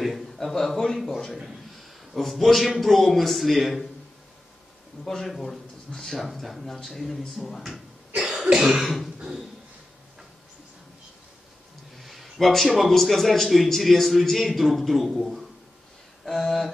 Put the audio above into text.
W woli Bożej. В Божьем промысле. W Bożej woli, to znaczy. Tak. Inaczej, innymi słowami. Вообще могу сказать, что интерес людей друг к другу.